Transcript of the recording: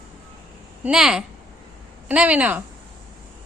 என்ன என்ன வேணும்?